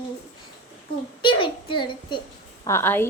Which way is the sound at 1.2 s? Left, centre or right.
Left.